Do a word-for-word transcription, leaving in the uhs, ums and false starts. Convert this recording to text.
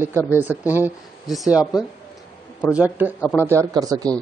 लिख कर भेज सकते हैं, जिससे आप प्रोजेक्ट अपना तैयार कर सकें।